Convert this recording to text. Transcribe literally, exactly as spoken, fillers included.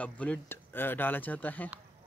Bullet डाला जाता है।